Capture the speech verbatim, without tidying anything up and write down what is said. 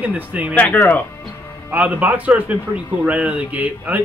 This thing, man. Batgirl. Uh, the box art's been pretty cool right out of the gate. I like